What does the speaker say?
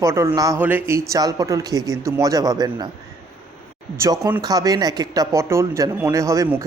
পটল না হলে এই চাল পটল খেয়ে কিন্তু মজা পাবেন না। যখন খাবেন এক একটা পটল যেন মনে হবে মুখে।